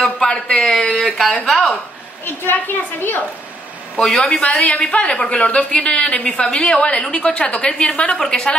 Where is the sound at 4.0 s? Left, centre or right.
Centre.